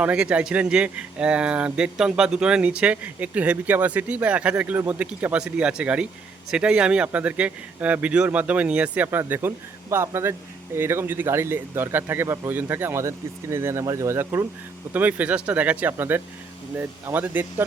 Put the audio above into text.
অনেকে চাইছিলেন যে 1.5 টন বা 2 টনের নিচে একটু হেভি ক্যাপাসিটি বা 1000 কিলোর মধ্যে কী ক্যাপাসিটি আছে গাড়ি, সেটাই আমি আপনাদেরকে ভিডিওর মাধ্যমে নিয়ে এসেছি। আপনারা দেখুন, বা আপনাদের এরকম যদি গাড়ি দরকার থাকে বা প্রয়োজন থাকে, আমাদের স্ক্রিনে দেওয়া নাম্বারে যোগাযোগ করুন। প্রথমেই ফিচার্সটা দেখাচ্ছি আপনাদের। আমাদের 1.5 টন।